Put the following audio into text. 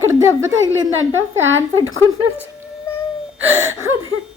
ఇక్కడ దెబ్బ తగిలిందంట, ఫ్యాన్ పెట్టుకున్నాడు. అదే.